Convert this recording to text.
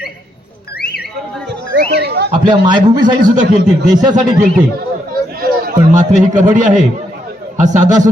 आपल्या मायभूमीसाठी सुद्धा खेळतील, देशासाठी खेळतील, पण मात्र ही कबड्डी आहे, हा साधा.